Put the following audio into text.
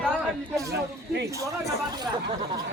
நீ டென்ஷன் ஆகுது, உக்காரு, நான் பாத்துக்கிறேன்.